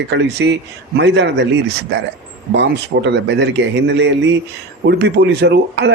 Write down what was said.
ಕಳುಹಿಸಿ ಮೈದಾನದಲ್ಲಿ ಇರಿಸಿದ್ದಾರೆ. ಬಾಂಬ್ ಸ್ಫೋಟದ ಬೆದರಿಕೆಯ ಹಿನ್ನೆಲೆಯಲ್ಲಿ ಉಡುಪಿ ಪೊಲೀಸರು.